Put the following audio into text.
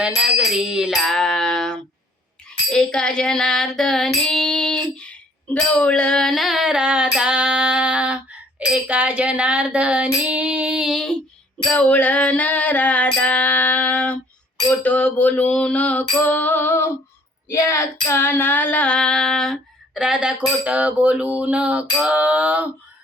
नगरीला. एका जनार्दनी गवळण राधा, एका जनार्दनी गवळण राधा. खोट बोलू नको या कानाला, राधा खोट बोलू नको.